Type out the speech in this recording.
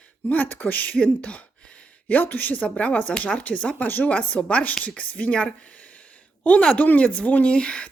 Matko święto, ja tu się zabrała za żarcie, zaparzyła so barszczyk z winiar. Ona do mnie dzwoni.